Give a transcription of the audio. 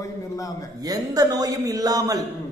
இல்லாம. எந்த நோயும் இல்லாமல்.